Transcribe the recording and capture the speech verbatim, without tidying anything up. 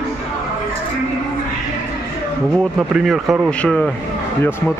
Вот, например, хорошая, я смотрю.